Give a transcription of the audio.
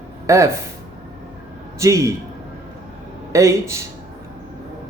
F, G, H.